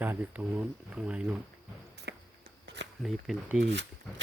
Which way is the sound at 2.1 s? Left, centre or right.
Right.